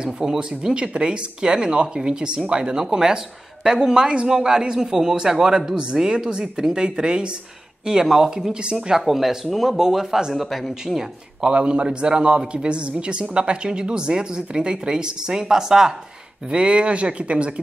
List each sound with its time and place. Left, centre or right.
0.4 s a man's voice: centre
11.5 s a man's voice: right
16.4 s a man's voice: right